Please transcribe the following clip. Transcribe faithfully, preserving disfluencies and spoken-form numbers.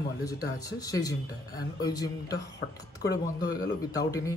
মলে যেটা আছে সেই জিমটা। অ্যান্ড ওই জিমটা হঠাৎ করে বন্ধ হয়ে গেল উইথাউট এনি।